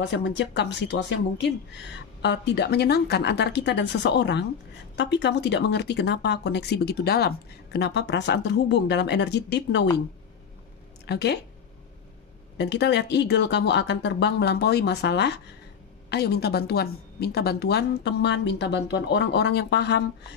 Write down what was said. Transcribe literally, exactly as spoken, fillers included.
Yang mencekam, situasi yang mungkin uh, tidak menyenangkan antara kita dan seseorang, tapi kamu tidak mengerti kenapa koneksi begitu dalam, kenapa perasaan terhubung dalam energi deep knowing. Oke? Dan kita lihat eagle, kamu akan terbang melampaui masalah. Ayo minta bantuan, minta bantuan teman, minta bantuan orang-orang yang paham.